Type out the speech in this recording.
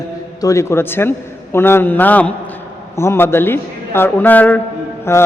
তৈরি করেছেন। ওনার নাম মোহাম্মদ আলী। আর ওনার